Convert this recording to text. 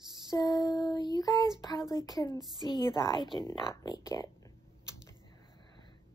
So you guys probably can see that I did not make it.